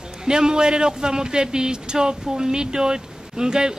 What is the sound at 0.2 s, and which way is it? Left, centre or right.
Speech, right.